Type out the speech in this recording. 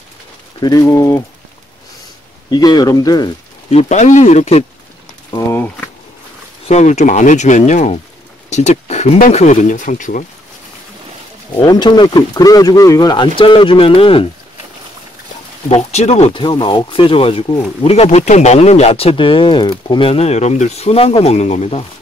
그리고 이게 여러분들, 이게 빨리 이렇게 수확을 좀 안 해주면요, 진짜 금방 크거든요, 상추가. 엄청나게 그래가지고 이걸 안 잘라주면은 먹지도 못해요. 막 억세져가지고. 우리가 보통 먹는 야채들 보면은 여러분들 순한 거 먹는 겁니다.